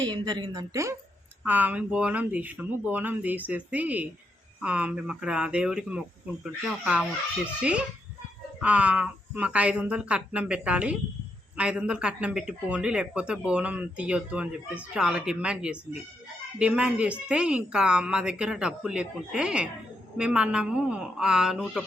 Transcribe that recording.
ఏం జరిగిందంటే మేము బోనం తీసినాము. బోనం తీసేసి మేము అక్కడ దేవుడికి మొక్కుకుంటుంటే ఒక ఆమె వచ్చేసి మాకు 500 కట్నం పెట్టాలి, 500 కట్నం పెట్టి పోండి, లేకపోతే బోనం తీయొద్దు అని చెప్పేసి చాలా డిమాండ్ చేసింది. డిమాండ్ చేస్తే ఇంకా మా దగ్గర డబ్బులు లేకుంటే మేము అన్నాము 101.